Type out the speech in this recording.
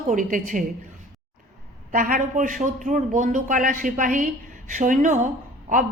করিতেছে। তাহার উপর শত্রুর বন্দুকওয়ালা সিপাহী সৈন্য।